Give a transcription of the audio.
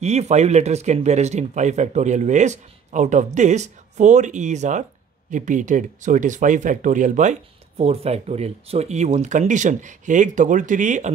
ಈ 5 letters can be arranged in 5 factorial ways. Out of this 4 E's are repeated. So it is 5 factorial by 4 factorial. So ಈ ಒಂದು condition ಹೇಗೆ ತಗೊಳ್ತೀರಿ.